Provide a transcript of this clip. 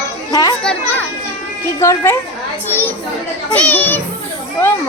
হ্যাঁ, কি করবে? ও।